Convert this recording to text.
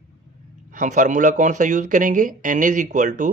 हम फार्मूला कौन सा यूज़ करेंगे? N is equal to।